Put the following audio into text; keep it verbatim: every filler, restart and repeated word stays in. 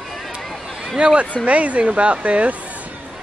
You know what's amazing about this?